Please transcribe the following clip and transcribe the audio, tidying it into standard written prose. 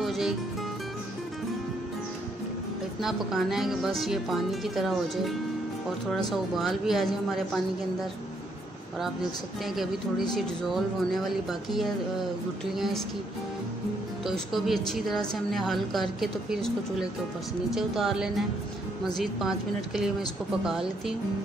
हो जाएगी। इतना पकाना है कि बस ये पानी की तरह हो जाए और थोड़ा सा उबाल भी आ जाए हमारे पानी के अंदर। और आप देख सकते हैं कि अभी थोड़ी सी डिज़ोल्व होने वाली बाकी है गुठलियाँ इसकी, तो इसको भी अच्छी तरह से हमने हल करके तो फिर इसको चूल्हे के ऊपर से नीचे उतार लेना है। मज़ीद 5 मिनट के लिए मैं इसको पका लेती हूँ।